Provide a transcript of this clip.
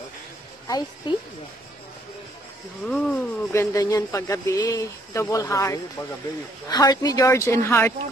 Iced tea? Ooh, ganda niyan paggabi. Double heart. Heart ni George and heart.